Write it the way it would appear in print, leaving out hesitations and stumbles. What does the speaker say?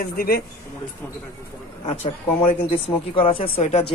দিবে। আচ্ছা, কোমরে কিন্তু স্মোকি করা আছে। সো এটা।